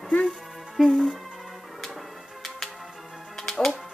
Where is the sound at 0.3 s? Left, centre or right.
Centre.